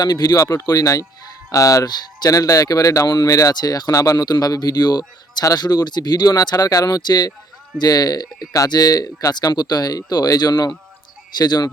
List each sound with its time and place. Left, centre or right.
0.0 s speech: left
3.5 s speech: left